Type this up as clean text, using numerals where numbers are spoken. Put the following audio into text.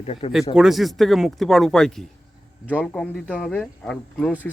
এটা একটা এই কোরেসিস থেকে মুক্তি পাওয়ার উপায় কি? জল কম দিতে হবে আর ক্লোরোসিস।